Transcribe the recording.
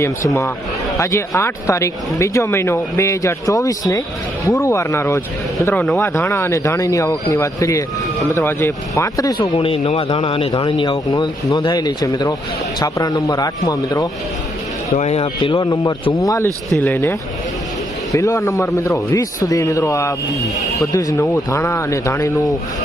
એમસીમાં આજે 8 તારીખ, બીજો મહિનો 2024ને ગુરુવારના રોજ મિત્રો, નવા ધાણા અને ધાણીની આવકની વાત કરીએ તો મિત્રો, આજે 3500 ગુણી નવા ધાણા અને ધાણીની આવક નોંધાયેલી છે મિત્રો, છાપરા નંબર 8માં. મિત્રો, તો અહીંયા પિલો નંબર 44થી લઈને પિલો નંબર મિત્રો 20 સુધી મિત્રો, આ બધું જ નવું ધાણા અને ધાણીનું.